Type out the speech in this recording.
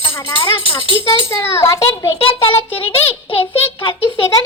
पाहणारा कापी तळतळ. वाटेत भेटेल त्याला चिरडी ठेसी खालती सेदन.